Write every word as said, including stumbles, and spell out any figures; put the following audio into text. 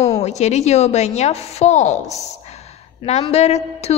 Jadi jawabannya false. Number two.